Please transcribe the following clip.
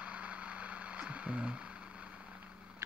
It's like a